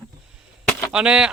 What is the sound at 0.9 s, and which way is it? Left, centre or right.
Speech, centre.